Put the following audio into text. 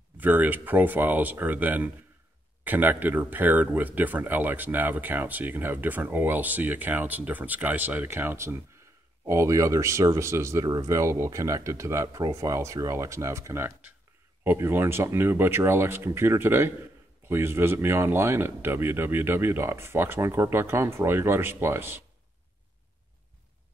Various profiles are then connected or paired with different LX Nav accounts. So you can have different OLC accounts and different SkySight accounts and all the other services that are available connected to that profile through LXNav Connect. Hope you've learned something new about your LX computer today. Please visit me online at www.fox1corp.com for all your glider supplies.